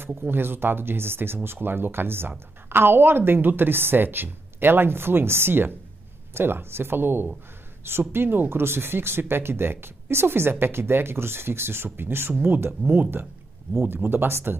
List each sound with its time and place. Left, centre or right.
0.0 s speech: right